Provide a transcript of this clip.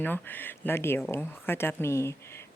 เนาะแล้วเดี๋ยวก็จะมี